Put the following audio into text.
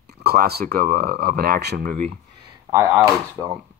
Classic of an action movie. I always felt.